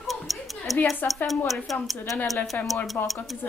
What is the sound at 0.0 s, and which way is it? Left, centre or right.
Tick-tock, centre.